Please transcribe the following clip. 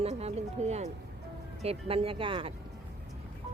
นะคะเพื่อนๆ เก็บบรรยากาศ